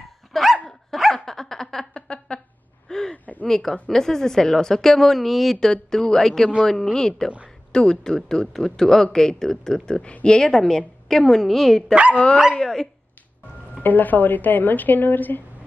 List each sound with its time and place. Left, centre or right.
0.3 s dog: centre
2.9 s gasp: centre
3.4 s speech: centre
5.7 s a woman's voice: centre
11.9 s speech: right
12.5 s speech: centre
13.8 s speech: left